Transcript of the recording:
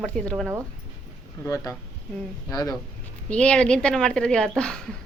ಮಾಡ್ತಿದ್ರು ನಾವು? ಇವತ್ತಾ? ಹ್ಞೂ. ಯಾವುದು? ನೀನು ಹೇಳು, ನೀನ್ ತಾನೇ ಮಾಡ್ತಿರೋದು ಇವತ್ತು.